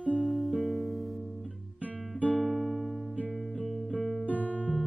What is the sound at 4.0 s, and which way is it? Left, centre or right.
Music, centre.